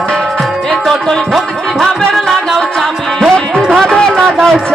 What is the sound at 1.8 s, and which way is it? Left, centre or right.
Music, centre.